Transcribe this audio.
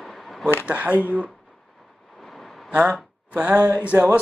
والتحير. فها إذا.